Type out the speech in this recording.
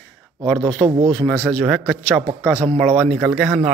और दोस्तों वो उसमें से जो है कच्चा पक्का सब मड़वा निकल के यहाँ।